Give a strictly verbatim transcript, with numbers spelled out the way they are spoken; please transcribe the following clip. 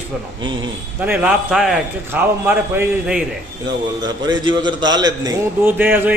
વિશ્વનો. હમ હમ તને લાભ થાય કે ખાવા મારે પરેજી નહીં રહે. ન બોલતા, પરેજી વગર તો હાલે જ નહીં. હું દૂધ એ જો.